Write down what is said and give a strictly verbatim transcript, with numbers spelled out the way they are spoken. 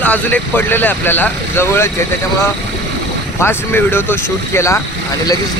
अजून एक पडलेलं आहे आपल्याला जवळच आहे, त्याच्यामुळं फास्ट मी व्हिडिओ तो शूट केला आणि लगेच.